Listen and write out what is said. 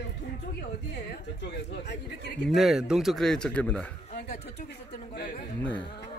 동쪽이 어디예요? 저쪽에서 아, 이렇게. 네, 동쪽 그래 저쪽입니다. 아, 그러니까 저쪽에서 뜨는 거라고요? 네.